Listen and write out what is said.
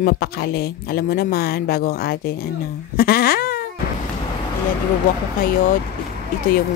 Mapakali. Alam mo naman, bago ang ating ano. Ayan, ibubuwak ko kayo. Ito yung